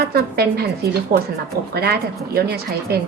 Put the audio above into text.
จะเป็นแผ่นซิลิโคนสำหรับอบก็ได้แต่ของเอี้ยวเนี่ยใช้เป็น